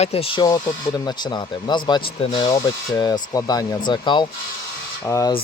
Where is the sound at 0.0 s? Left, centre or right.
Left.